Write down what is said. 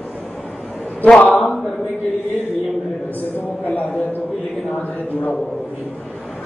तो आराम करने के लिए नियम है, वैसे तो वो कल आ जाए तो भी, लेकिन आज है जुड़ा हुआ भी।